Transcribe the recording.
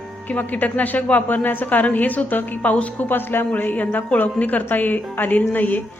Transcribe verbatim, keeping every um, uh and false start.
किंवा कीटकनाशक वापरण्याचं कारण हेच होतं की पाऊस खूप असल्यामुळे यंदा कोळपणी करता ये आलेली नाही आहे.